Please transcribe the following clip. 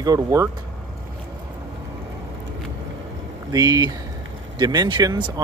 Go to work. The dimensions